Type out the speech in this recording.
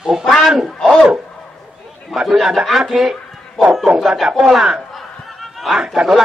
Umpan, oh, maksudnya ada Aki, potong saja bola. Ah, jatuh.